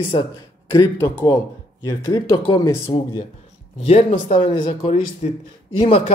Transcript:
Crypto.com, jer Crypto.com je svugdje. Jednostavan je za koristiti, ima.